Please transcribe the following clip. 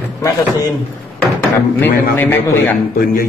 แมกกาซีน ครับ นี่ในแม็กตัวนี้กัน ปืนเยอะ